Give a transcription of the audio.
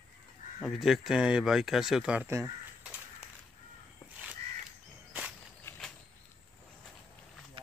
अभी देखते हैं ये भाई कैसे उतारते हैं।